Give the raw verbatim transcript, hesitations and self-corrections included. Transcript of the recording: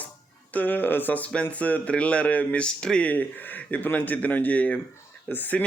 ಮಸ್ತ್ suspense, thriller, mystery ಇಪ್ಪುನಂಚಿತ್ತಿನ ಒಂಜಿ cine.